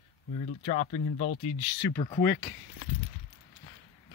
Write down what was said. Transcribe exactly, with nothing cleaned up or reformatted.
We're dropping in voltage super quick.